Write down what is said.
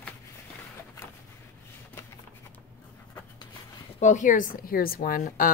Well, here's one.